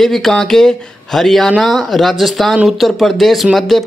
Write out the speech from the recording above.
ये भी कहाँ के? हरियाणा, राजस्थान, उत्तर प्रदेश, मध्य।